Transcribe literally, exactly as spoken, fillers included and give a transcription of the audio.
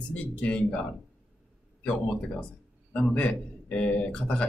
に原因があるって思ってください。なので、えー、肩が